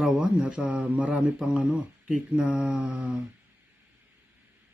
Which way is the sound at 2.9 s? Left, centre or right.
Right.